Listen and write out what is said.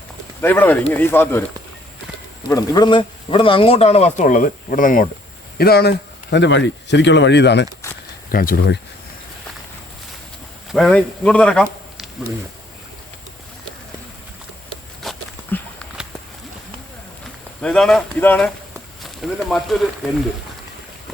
ദാ ഇവിടെ വരും, ഇങ്ങനെ ഈ ഭാഗത്ത് വരും. ഇവിടുന്ന് അങ്ങോട്ടാണ് വസ്തു ഉള്ളത്. ഇവിടുന്ന് അങ്ങോട്ട് ഇതാണ് അതിന്റെ വഴി, ശരിക്കുള്ള വഴി ഇതാണ്. കാണിച്ചു വഴി. വേണേ ഇങ്ങോട്ട് നടക്കാം. ഇവിടെ ഇങ്ങനെ. ദാ ഇതാണ് ഇതിന്റെ മറ്റൊരു എൻഡ്.